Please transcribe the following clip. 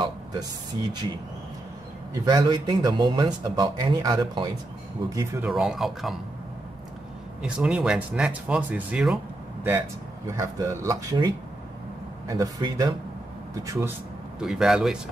The CG. Evaluating the moments about any other point will give you the wrong outcome. It's only when net force is zero that you have the luxury and the freedom to choose to evaluate.